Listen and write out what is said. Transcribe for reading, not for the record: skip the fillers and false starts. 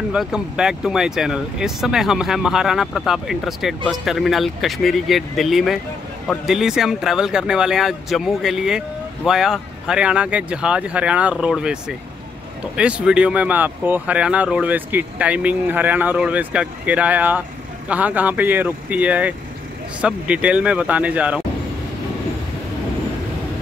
Welcome back to my channel. इस समय हम हैं Maharana Pratap interstate bus terminal Kashmiri gate Delhi में, और दिल्ली से हम ट्रैवल करने वाले हैं जम्मू के लिए वाया हरियाणा के जहाज हरियाणा रोडवेज से। तो इस वीडियो में मैं आपको हरियाणा रोडवेज़ की टाइमिंग, हरियाणा रोडवेज़ का किराया, कहाँ कहाँ पे ये रुकती है, सब डिटेल में बताने जा रहा हूँ।